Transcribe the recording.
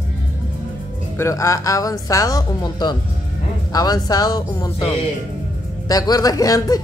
Pero ha avanzado un montón. Ha avanzado un montón. Sí. ¿Te acuerdas que antes?